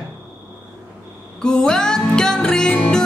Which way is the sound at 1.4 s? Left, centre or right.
Centre.